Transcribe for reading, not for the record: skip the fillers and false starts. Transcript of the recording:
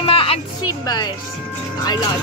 Mer eng Zeen bäis.